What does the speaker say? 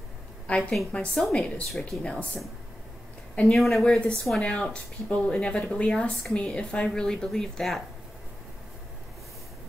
I think my soulmate is Ricky Nelson. And you know, when I wear this one out, people inevitably ask me if I really believe that.